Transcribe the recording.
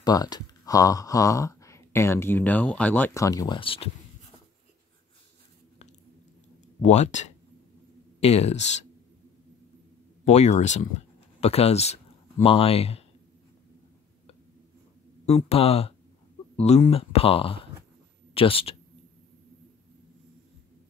But ha ha, and you know I like Kanye West. What is voyeurism? Because my Oompa Loompa just